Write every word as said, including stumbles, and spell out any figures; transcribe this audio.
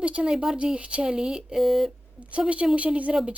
Byście najbardziej chcieli, y, co byście musieli zrobić?